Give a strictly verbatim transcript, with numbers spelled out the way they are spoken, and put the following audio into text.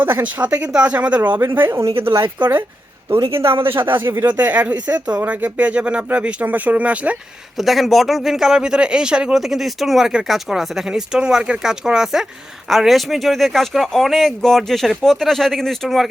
দেখেন, সাথে কিন্তু আছে আমাদের রবিন ভাই, উনি কিন্তু লাইভ করে। তো উনি কিন্তু আমাদের সাথে আজকে ভিডিওতে অ্যাড হয়েছে। তো ওনাকে পেয়ে যাবেন আপনারা বিশ নম্বর শোরুমে আসলে। তো দেখেন, bottle green colour ভিতরে এই শাড়িগুলোতে কিন্তু স্টোন ওয়ার্কের কাজ করা আছে। দেখেন, স্টোন ওয়ার্কের কাজ করা আছে আর রেশমি জরি দিয়ে কাজ করা, অনেক গর্জিয়াস শাড়ি। প্রত্যেকটা শাড়িতে কিন্তু স্টোন ওয়ার্ক।